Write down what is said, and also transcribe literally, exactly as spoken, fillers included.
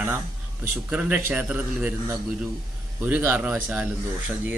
കാണാം. അപ്പോൾ ശുക്രന്റെ ക്ഷേത്രത്തിൽ വരുന്ന ഗുരു ഒരു കാരണവശാലും ദോഷം ചെയ്യ.